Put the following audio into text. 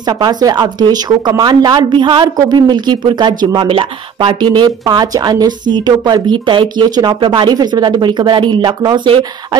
सपा से अवधेश को कमान, लाल बिहार को भी मिल्कीपुर का जिम्मा मिला। पार्टी ने 5 अन्य सीटों पर भी तय किए चुनाव प्रभारी। फिर से बता दें, बड़ी खबर आ रही लखनऊ से।